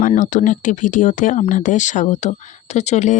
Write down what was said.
আমার নতুন একটি ভিডিওতে আপনাদের স্বাগত। তো চলে।